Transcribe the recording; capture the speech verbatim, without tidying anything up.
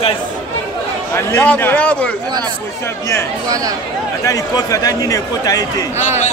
Alenda aza na position bien. Ata likofi, ata nini ekota ye te.